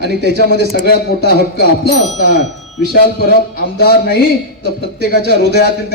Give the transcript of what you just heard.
आणि त्याच्यामध्ये सगळ्यात मोठा हक्क आपला असणार. विशाल परब आमदार नाही तर प्रत्येकाच्या हृदयातील.